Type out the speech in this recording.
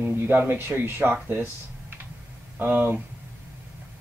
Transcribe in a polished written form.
You got to make sure you shock this.